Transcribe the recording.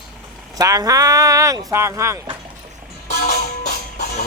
สร้างห้างสร้างห้าง